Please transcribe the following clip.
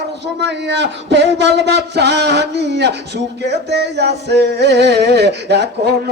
সুমাইয়া বউ বাল বাচ্চা নিয়া সুখেতে আছে এখন।